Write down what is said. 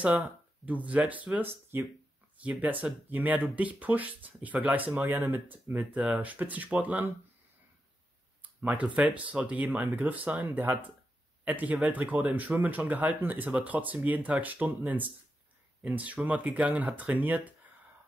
Du selbst wirst, je mehr du dich pushst, ich vergleiche es immer gerne mit Spitzensportlern. Michael Phelps sollte jedem ein Begriff sein, der hat etliche Weltrekorde im Schwimmen schon gehalten, ist aber trotzdem jeden Tag Stunden ins Schwimmbad gegangen, hat trainiert.